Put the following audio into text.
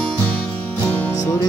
それ。